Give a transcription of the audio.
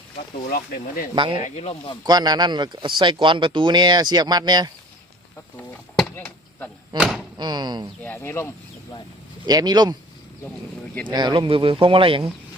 ประตูล็อกได้หมดเลย บัง แอร์ยี่ล่มพร้อม ก้อนหน้านั้นใส่ก้อนประตูเนี่ยเสียกมัดเนี่ย ประตูเนี่ยสั่น อืมอืม แอร์มีลมเรียบร้อย แอร์มีลม ลมเย็น เออลมมือพวงมาลัยหยัง